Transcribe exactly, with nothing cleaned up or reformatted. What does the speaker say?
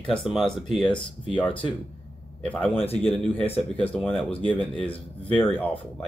Customize the P S V R two. If I wanted to get a new headset because the one that was given is very awful, like